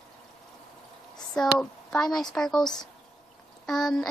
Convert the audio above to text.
So, bye my sparkles.